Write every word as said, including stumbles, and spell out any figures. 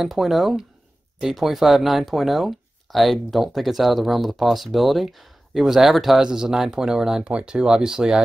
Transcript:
point oh, eight point five, nine point oh. I don't think it's out of the realm of the possibility. It was advertised as a nine point oh or nine point two. Obviously, I